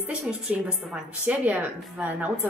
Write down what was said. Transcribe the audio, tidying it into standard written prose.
Jesteśmy już przy inwestowaniu w siebie, w nauce.